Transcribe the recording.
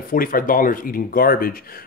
$45 eating garbage.